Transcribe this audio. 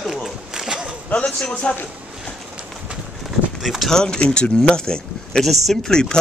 Now let's see what's happened. They've turned into nothing. It is simply.